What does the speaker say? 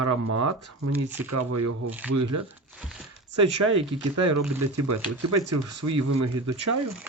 Аромат, мені цікаво його вигляд. Це чай, який Китай робить для Тібету. У тібетців свої вимоги до чаю.